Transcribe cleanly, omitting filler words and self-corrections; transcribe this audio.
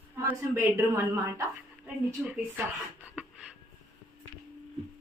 కోసం బెడ్రూమ్ అన్నమాట. రండి చూపిస్తా.